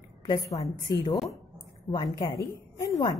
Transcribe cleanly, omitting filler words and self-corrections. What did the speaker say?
plus 1, 0, 1 carry and 1.